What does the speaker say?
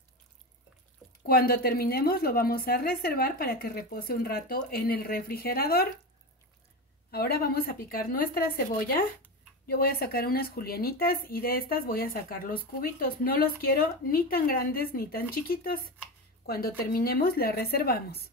Cuando terminemos lo vamos a reservar para que repose un rato en el refrigerador. Ahora vamos a picar nuestra cebolla. Yo voy a sacar unas julianitas y de estas voy a sacar los cubitos. No los quiero ni tan grandes ni tan chiquitos. Cuando terminemos la reservamos.